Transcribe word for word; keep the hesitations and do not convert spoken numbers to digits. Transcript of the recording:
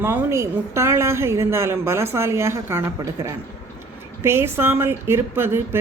மௌனி முட்டாளாக இருந்தாலும் பலசாலியாக காணப்படுகிறான். பேசாமல் இருப்பது.